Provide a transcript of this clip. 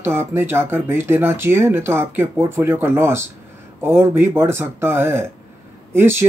तो आपने जाकर बेच देना चाहिए, नहीं तो आपके पोर्टफोलियो का लॉस और भी बढ़ सकता है। इस।